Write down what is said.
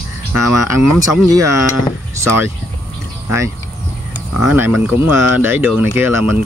Mà ăn mắm sống với xoài. Đây. Ở này mình cũng để đường này kia là mình.